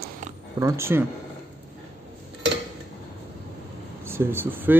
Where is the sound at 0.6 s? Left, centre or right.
Centre.